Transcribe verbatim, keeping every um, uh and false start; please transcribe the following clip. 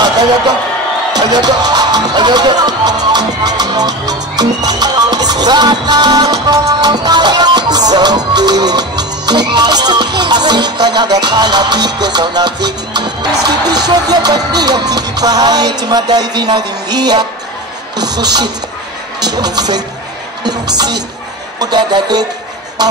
Kanyaga, kanyaga, kanyaga. Kanyaga kana pigo za unafiki. Vitisho vya bandia kivipa eti madai vinavimbia. Uzushi, mfe, luksi, udadade.